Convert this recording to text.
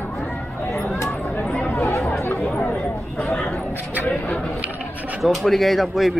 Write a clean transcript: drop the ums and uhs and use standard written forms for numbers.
तो hopefully guys आपको ये।